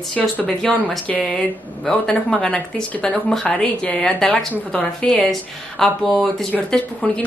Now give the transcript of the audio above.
των παιδιών μας και όταν έχουμε αγανακτήσει και όταν έχουμε χαρεί και ανταλλάξαμε φωτογραφίες από τις γιορτές που έχουν γίνει.